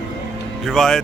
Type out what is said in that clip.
Rivayet.